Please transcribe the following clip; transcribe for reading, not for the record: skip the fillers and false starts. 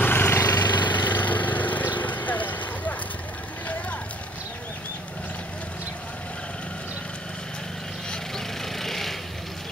(no speech)